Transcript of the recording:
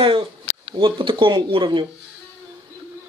Вот по такому уровню.